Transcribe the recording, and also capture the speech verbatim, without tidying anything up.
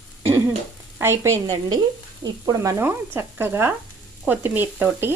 అయిపోయిందండి. ఇప్పుడు మనం చక్కగా కొత్తిమీరతోటి.